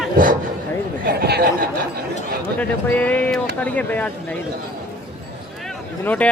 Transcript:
5 171 అడిగే వేయాల్సింది 5. ఇది 100.